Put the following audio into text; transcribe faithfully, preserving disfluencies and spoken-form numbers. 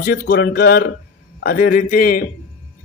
ಅಭಿಜಿತ್ ಕುರಣ್ಕರ್, ಅದೇ ರೀತಿ.